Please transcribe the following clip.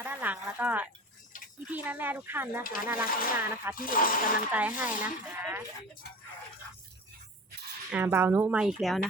ด้านหลังแล้วก็ พี่ๆแม่ๆทุกท่านนะคะน่ารักมากๆนะคะ ที่เป็นกำลังใจให้นะคะ บาวนุมาอีกแล้วนะ